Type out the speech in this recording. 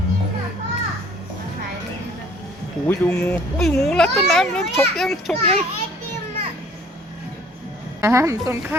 อุ้ยดูงูอุ้ยงูรัดต้นน้ำแล้วฉกยังฉกยัง อ้ามต้นข้าว